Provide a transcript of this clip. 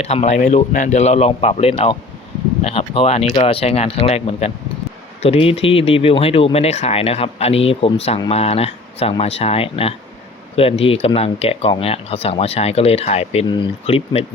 ทำอะไรไม่รู้นะ เดี๋ยวเราลองปรับเล่นเอา นะครับ เพราะว่าอันนี้ก็ใช้งานครั้งแรกเหมือนกัน ตัวนี้ที่รีวิวให้ดูไม่ได้ขายนะครับ อันนี้ผมสั่งมานะ สั่งมาใช้นะ เพื่อนที่กำลังแกะกล่องเนี่ยเขาสั่งมาใช้ก็เลยถ่ายเป็นคลิป